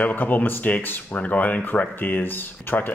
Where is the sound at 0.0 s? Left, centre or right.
Left.